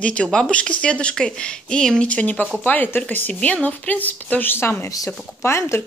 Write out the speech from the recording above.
Дети у бабушки с дедушкой, и им ничего не покупали, только себе. Но, в принципе, то же самое все покупаем, только